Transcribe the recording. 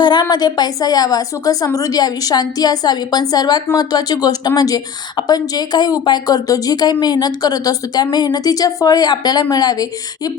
घरामध्ये पैसा यावा, सुख समृद्धी यावी, शांती असावी, पण सर्वात महत्त्वाची गोष्ट म्हणजे आपण जे काही उपाय करतो, जी काही मेहनत करत असतो, त्या मेहनतीचे फळ हे आपल्याला मिळावे. ही.